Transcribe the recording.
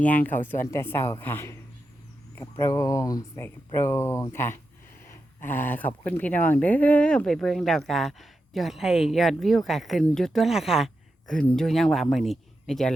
ย่างเขาสวนแต่เช้าค่ะ กระโปรงใส่กระโปรงค่ะ ขอบคุณพี่น้องเด้อไปเบิ่งดาวกายอดไลค์ยอดวิวค่ะ ขึ้นอยู่ตัวละค่ะ ขึ้นอยู่ยังว่ามื้อนี้ไม่จะ